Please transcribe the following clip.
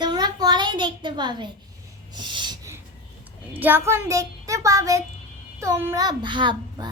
তোমরা পরেই দেখতে পাবে, যখন দেখতে পাবে তোমরা ভাববা।